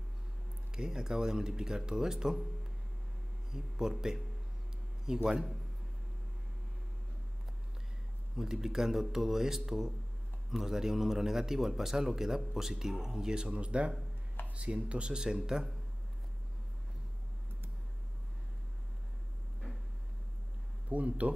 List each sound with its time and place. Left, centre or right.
0.7 s speech: centre
8.4 s speech: centre
20.9 s speech: right